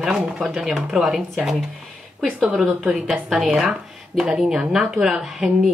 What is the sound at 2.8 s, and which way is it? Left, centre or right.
Speech, centre.